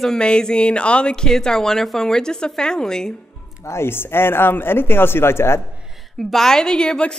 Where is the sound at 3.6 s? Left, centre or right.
Left.